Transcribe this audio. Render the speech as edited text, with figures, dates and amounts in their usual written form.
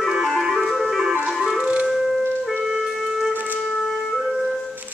(no speech)